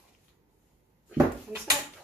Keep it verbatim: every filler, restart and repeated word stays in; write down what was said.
I'm just gonna